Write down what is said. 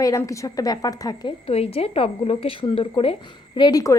এরম কিছু একটা ব্যাপার থাকে। তো এই যে টবগুলোকে সুন্দর করে রেডি করে।